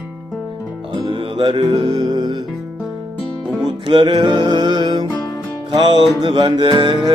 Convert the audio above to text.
Anıları, umutlarım kaldı bende.